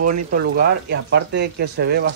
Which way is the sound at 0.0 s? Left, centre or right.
Right.